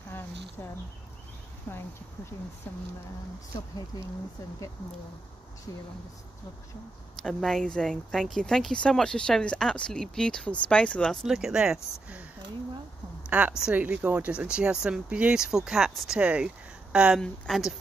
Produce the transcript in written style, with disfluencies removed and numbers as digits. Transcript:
And trying to put in some subheadings and get more clear on the structure. Amazing. Thank you. Thank you so much for showing this absolutely beautiful space with us. Look at this. You're very welcome. Absolutely gorgeous. And she has some beautiful cats too. And a